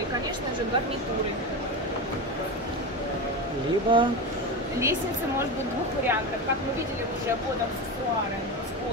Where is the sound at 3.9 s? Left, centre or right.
Centre.